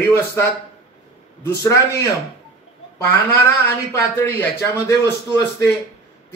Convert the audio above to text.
असतात. दुसरा नियम, पाहणारा आणि पातळी याच्यामध्ये वस्तू असते.